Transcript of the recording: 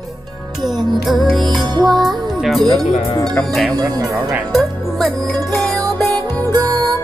Chàng ơi quá Chất âm rất là trong trẻo và rất là rõ ràng. Mình theo bên gót.